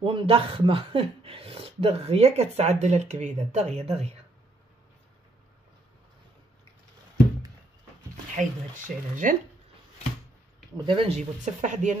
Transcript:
ومضخمه. دغيا كتسعد الكبيده، دغيا دغيا. حيدوا هادشي على جنب. ودابا نجيبو التفاح ديالنا.